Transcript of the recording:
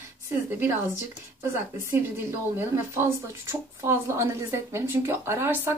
Siz de birazcık özellikle sivri dilli olmayalım ve çok fazla analiz etmeyelim. Çünkü ararsak